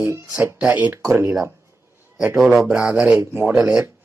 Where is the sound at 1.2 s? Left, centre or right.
Right.